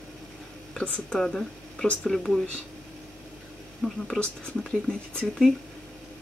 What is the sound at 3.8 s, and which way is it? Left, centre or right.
Speech, centre.